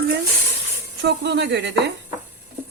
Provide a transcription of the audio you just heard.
Çokluğuna göre de.